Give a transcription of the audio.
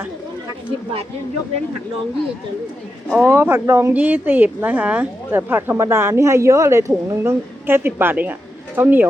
ผัก10 บาทยกเว้นผักดอง20จ้ะลูก อ๋อผักดอง20นะคะ แต่ผักธรรมดานี่ให้เยอะเลยถุงหนึ่งต้องแค่10 บาทเองอะข้าวเหนียว